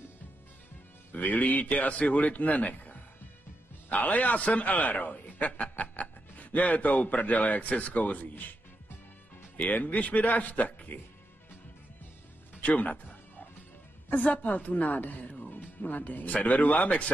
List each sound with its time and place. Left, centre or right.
1.1 s a man's voice: left
9.6 s a man's voice: left
12.5 s music: left
14.1 s a man's voice: left